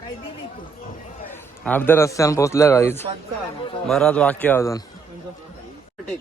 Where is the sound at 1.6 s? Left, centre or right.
Centre.